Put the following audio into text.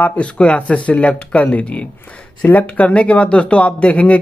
आप इसको यहाँ से सिलेक्ट कर लीजिए। सिलेक्ट करने के बाद दोस्तों आप देखेंगे।